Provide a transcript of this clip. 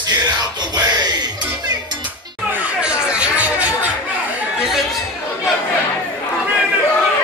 Get out the way!